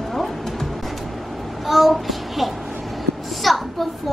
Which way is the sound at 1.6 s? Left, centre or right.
Centre.